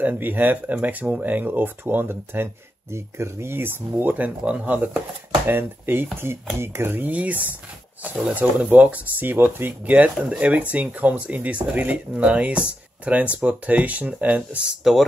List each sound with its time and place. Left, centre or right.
0.0 s speech: right
14.8 s speech: centre